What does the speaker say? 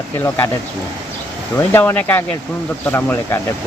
ছিল কাঠের পুল। তো এটা অনেক আগে সুন্দর আমলে কাঠের পুল।